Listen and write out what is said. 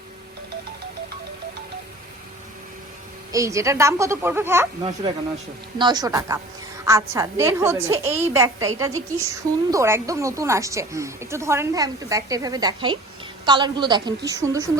এই যেটার দাম কত পড়বে ভাইয়া? 900 টাকা, 900। 900 টাকা। আচ্ছা, দেন হচ্ছে এই ব্যাগটা, এটা যে কি সুন্দর, একদম নতুন আসছে। একটু ধরেন ভাই, আমি একটু ব্যাগটা এভাবে দেখাই। কালারগুলো দেখেন কি সুন্দর সুন্দর।